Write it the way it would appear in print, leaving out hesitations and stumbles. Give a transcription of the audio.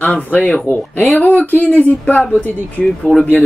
Un vrai héros. Un héros qui n'hésite pas à botter des culs pour le bien de